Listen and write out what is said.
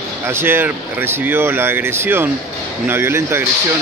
Ayer recibió la agresión, una violenta agresión.